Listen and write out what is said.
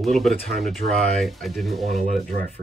A little bit of time to dry. I didn't want to let it dry for